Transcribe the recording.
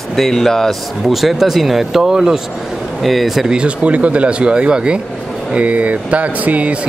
De las busetas, sino de todos los servicios públicos de la ciudad de Ibagué, taxis.